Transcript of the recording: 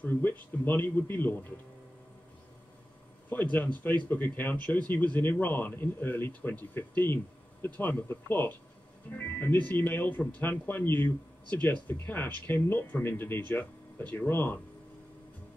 Through which the money would be laundered. Faidzan's Facebook account shows he was in Iran in early 2015, the time of the plot. And this email from Tan Kuan Yew suggests the cash came not from Indonesia, but Iran.